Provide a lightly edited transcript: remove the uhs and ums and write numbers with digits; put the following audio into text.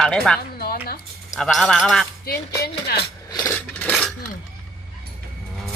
ากได้ปาก มันร้อนนะ เอาปากเอาปากเอาปาก จีนจีนพี่น่ะ